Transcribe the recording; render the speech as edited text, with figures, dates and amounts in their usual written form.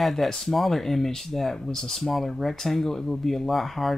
Had that smaller image that was a smaller rectangle, it would be a lot harder.